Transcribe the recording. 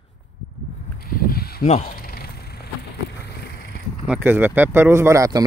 Na. Na közben Pepperos barátom.